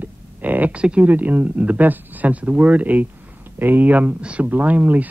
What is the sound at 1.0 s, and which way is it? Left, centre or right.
Speech, right.